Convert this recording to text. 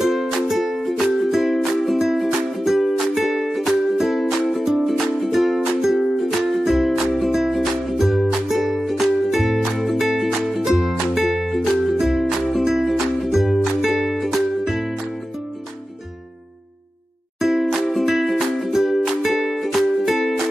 (no speech)